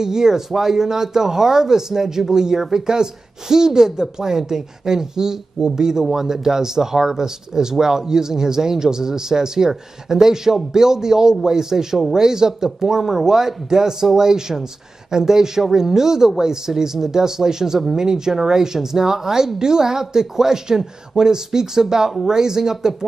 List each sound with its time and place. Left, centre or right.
0.0 s speech: centre